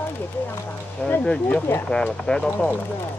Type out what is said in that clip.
也这样吧。这已经很可爱了，可爱到爆了。